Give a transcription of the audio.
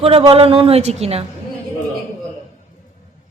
করে বলো নুন হয়েছে কিনা।